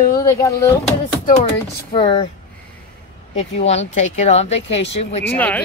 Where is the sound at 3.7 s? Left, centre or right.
Left.